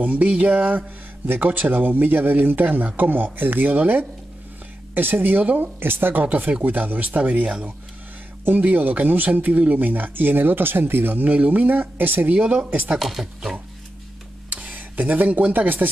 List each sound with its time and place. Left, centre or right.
0.0 s a sound: right
0.4 s speech: right
0.7 s speech: right
5.8 s speech: right
6.2 s speech: right
12.3 s speech: right
13.0 s speech: centre
14.5 s a sound: right